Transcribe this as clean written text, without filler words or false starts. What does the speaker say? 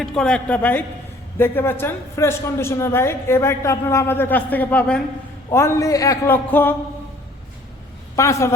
করা একটা বাইক দেখতে পাচ্ছেন, ফ্রেশ কন্ডিশনের বাইক। এই বাইকটা আপনারা আমাদের কাছ থেকে পাবেন অনলি 1,05,000।